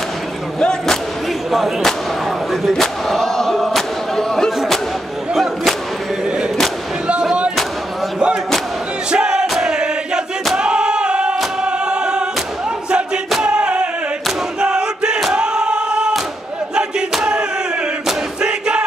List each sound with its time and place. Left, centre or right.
0.6 s speech: centre
2.7 s a sound: centre
5.3 s music: centre
9.1 s music: centre
9.6 s chant: centre
10.6 s music: centre
13.4 s a sound: right
14.6 s battle cry: centre
15.3 s choir: centre
17.2 s a sound: centre
18.0 s battle cry: centre